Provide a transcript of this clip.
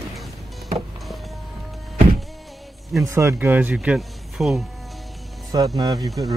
Inside, guys, you get full sat nav, you've got